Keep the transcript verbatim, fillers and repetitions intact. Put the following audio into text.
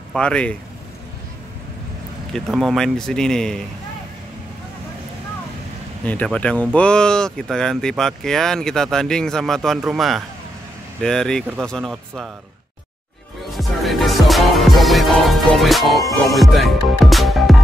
Pare. Kita mau main di sini nih. Nih udah pada ngumpul, kita ganti pakaian, kita tanding sama tuan rumah dari Kertosono Otsar. Turning this on, going on, going on, going thing.